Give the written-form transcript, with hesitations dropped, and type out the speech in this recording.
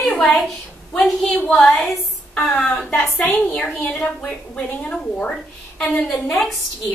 Anyway, when he was, that same year, he ended up winning an award. And then the next year,